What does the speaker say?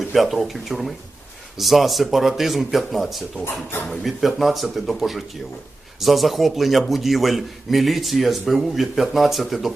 5 років тюрми, за сепаратизм 15 років тюрми, від 15 до пожиттєвої. За захоплення будівель міліції, СБУ від 15 до